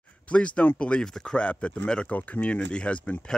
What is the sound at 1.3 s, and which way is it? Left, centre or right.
Speech, left.